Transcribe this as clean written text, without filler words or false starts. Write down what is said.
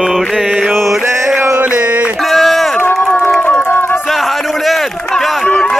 أولي أولي أولي. ساحة الولاد.